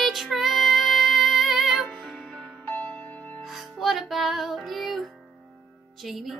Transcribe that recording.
True. What about you, Jamie?